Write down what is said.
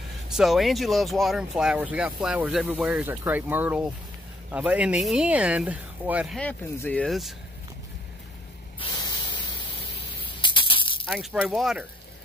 So Angie loves watering flowers. We got flowers everywhere. Here's our crepe myrtle. But in the end, what happens is I can spray water.